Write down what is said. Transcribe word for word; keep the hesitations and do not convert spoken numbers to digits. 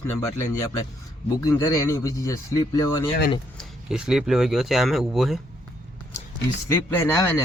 ને બાટલાની જે આપણે બુકિંગ કરીએ એની પછી જે સ્લીપ લેવાની આવે ને, એ સ્લીપ લેવા ગયો છે. આમે ઊભો છે, એ સ્લીપ લઈને આવે ને.